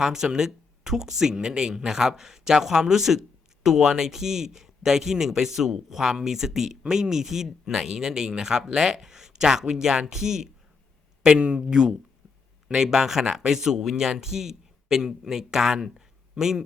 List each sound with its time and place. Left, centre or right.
0.0 s a man's voice: centre